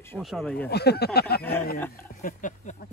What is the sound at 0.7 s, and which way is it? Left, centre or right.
Speech, left.